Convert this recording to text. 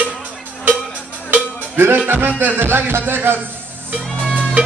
Directamente desde el Águila, Texas.